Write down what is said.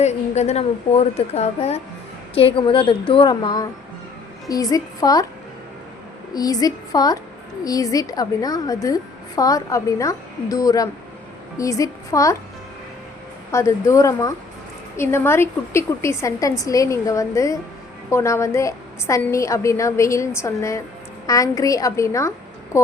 இங்கேருந்து நம்ம போகிறதுக்காக கேட்கும்போது அது தூரமா? Is it far? Is it far? Is it அப்படின்னா அது, ஃபார் அப்படின்னா தூரம். Is it far? அது தூரமா? இந்த மாதிரி குட்டி குட்டி சென்டென்ஸ்லேயே நீங்கள் வந்து, இப்போது நான் வந்து சன்னி அப்படின்னா வெயில்னு சொன்னேன், ஆங்க்ரி அப்படின்னா.